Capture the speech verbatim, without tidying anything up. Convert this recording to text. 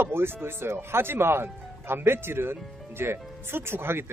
보일 수도 있어요. 하지만 단백질은 이제 수축하기 때문에.